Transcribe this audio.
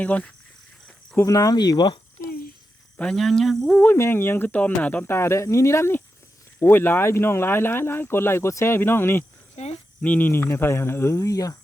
ก่อน คุบน้ำอีกบ่ ไปย่างย่าง โอ้ย แมงอิหยังคือตอมหน้าตอมตาแท้ นี่ นี่ดำนี่ โอ้ย หลายพี่น้อง หลาย หลาย หลาย กดไลค์กดแชร์พี่น้องนี่ นี่ นี่ นี่ ในไผ่หั่นน่ะ เอ้ย อย่า